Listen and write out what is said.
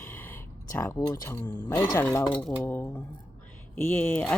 자구 정말 잘 나오고 이게.